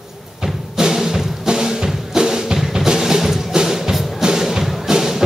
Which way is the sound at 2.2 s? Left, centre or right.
Centre.